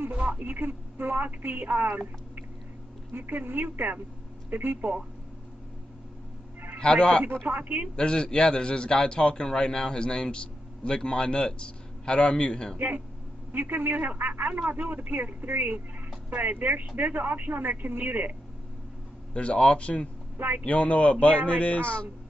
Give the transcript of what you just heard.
Block the you can mute them, the people. Like How do I? The people talking? There's this guy talking right now. His name's Lick My Nuts. How do I mute him? Yeah, you can mute him. I don't know how to do it with the PS3, but there's an option on there to mute it. There's an option? Like, you don't know what button it is?